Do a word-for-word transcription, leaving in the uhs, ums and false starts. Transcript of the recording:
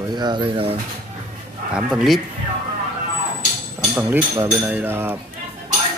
Đây là tám tầng lít, tám tầng lít và bên này là.